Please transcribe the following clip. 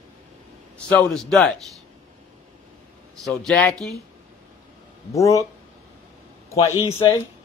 So does Dutch. So Jackie, Brooke, Kwaisi,